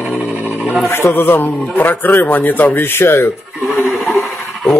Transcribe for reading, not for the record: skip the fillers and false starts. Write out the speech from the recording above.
Что-то там про Крым они там вещают.